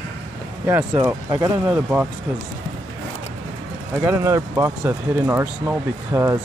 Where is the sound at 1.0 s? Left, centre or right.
Centre.